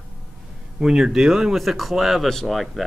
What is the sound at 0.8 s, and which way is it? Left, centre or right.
Speech, centre.